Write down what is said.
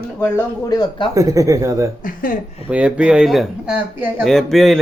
വെള്ളവും കൂടി വെക്കാം. അതെ, അപ്പൊ AP ആയില്ലേ? ഹാപ്പി ആയി. AP ആയില്ലേ?